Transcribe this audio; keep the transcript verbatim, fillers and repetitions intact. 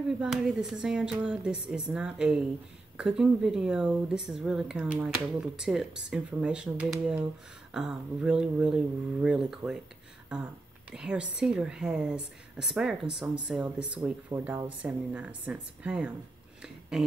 Everybody, this is Angela. This is not a cooking video. This is really kind of like a little tips informational video. Uh, really, really, really quick. Uh, Harris Teeter has asparagus on sale this week for a dollar seventy-nine cents a pound.